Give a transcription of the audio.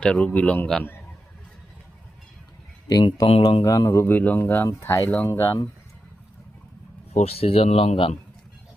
এটা ruby longan, ping pong longan, ruby longan, Thai longan, four season longan.